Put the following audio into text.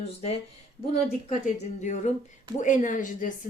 Buna dikkat edin diyorum. Bu enerjidesiniz.